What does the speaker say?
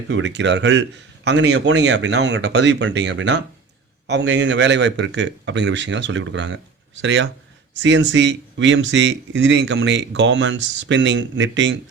விடுக்கிறார்கள். அங்கே நீங்கள் போனீங்க அப்படின்னா, அவங்கள்ட்ட பதிவு பண்ணிட்டீங்க அப்படின்னா அவங்க எங்கெங்கே வேலை வாய்ப்பு இருக்குது அப்படிங்கிற விஷயங்களை சொல்லிக் கொடுக்குறாங்க. சரியா? CNC, VMC, engineering company, garments, spinning, knitting.